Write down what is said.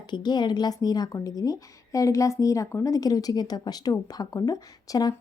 ಅಕ್ಕಿಗೆ 2 ಗ್ಲಾಸ್ ನೀರು ಹಾಕ್ಕೊಂಡಿದ್ದೀನಿ. 2 ಗ್ಲಾಸ್ ನೀರು ಹಾಕ್ಕೊಂಡು ಅದಕ್ಕೆ ರುಚಿಗೆ ತಕ್ಕಷ್ಟು ಉಪ್ಪು ಹಾಕ್ಕೊಂಡು ಚೆನ್ನಾಗಿ.